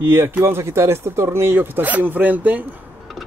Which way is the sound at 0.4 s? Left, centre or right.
Right.